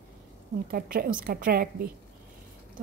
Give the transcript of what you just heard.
उसका ट्रैक भी। तो।